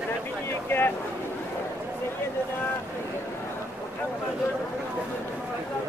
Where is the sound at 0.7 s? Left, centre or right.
Left.